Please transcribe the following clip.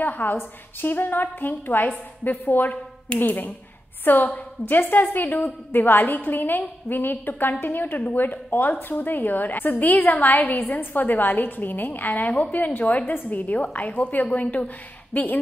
Your house, she will not think twice before leaving. So just as we do Diwali cleaning, we need to continue to do it all through the year. So these are my reasons for Diwali cleaning, and I hope you enjoyed this video. I hope you're going to be